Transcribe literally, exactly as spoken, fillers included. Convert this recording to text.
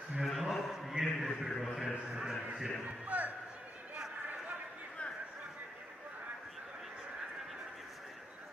Смирнов, Енкин приглашается на татами семь.